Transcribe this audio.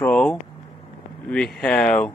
Row we have.